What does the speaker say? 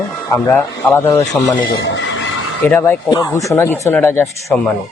আমরা আলাদাভাবে সম্মানই করব। এটা ভাই কোনো ঘোষণা কিছু না, এটা জাস্ট সম্মানই।